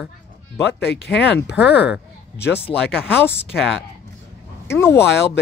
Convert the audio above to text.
But they can purr, just like a house cat. In the wild,